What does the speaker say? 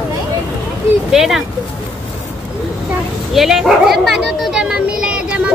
दे ना, ये ले. तुझ्या मम्मीला.